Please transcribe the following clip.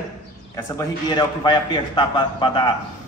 Essa barrigueira é o que vai apertar para dar.